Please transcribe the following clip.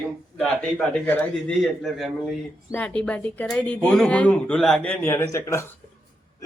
દાઢી બાઢી કરાવી દીધી એટલે ફેમિલી. દાઢી બાઢી કરાવી દીધી. હોનું હોનું મોઢું લાગે ને એને ચકડો.